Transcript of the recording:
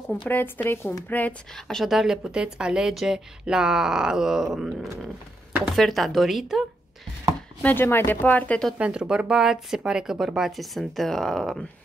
Cu un preț, 3 cu un preț, așadar le puteți alege la oferta dorită. Mergem mai departe, tot pentru bărbați, se pare că bărbații sunt